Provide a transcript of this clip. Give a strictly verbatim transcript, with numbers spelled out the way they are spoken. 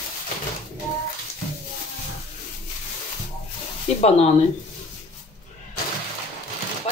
И бананы.